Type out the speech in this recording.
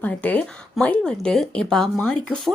பார்த்து மயில் வந்து எப்பா மாரிக்கு ஃபோன்.